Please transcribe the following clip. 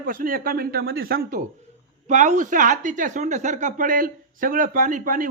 पासून एका मिनिटामध्ये सांगतो. पाऊस हातीच्या सोंडासारखा पडेल, सगळं पाणी पाणी.